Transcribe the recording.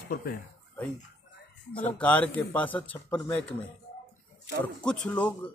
पे है। भाई सरकार के पास 56 महकमे और कुछ लोग।